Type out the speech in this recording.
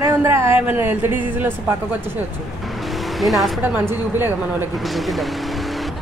ఉందిరా, ఏమైనా హెల్త్ డిసీజులు వస్తే పక్కకు వచ్చేసేయచ్చు. నేను హాస్పిటల్ మంచిగా చూపిలేక మన వాళ్ళకి ఇప్పుడు చూపిద్దాం.